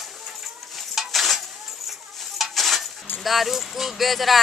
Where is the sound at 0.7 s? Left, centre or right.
Centre.